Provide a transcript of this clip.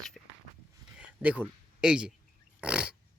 আসবে। দেখুন এই যে।